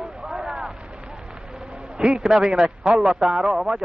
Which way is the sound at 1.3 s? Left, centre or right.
Centre.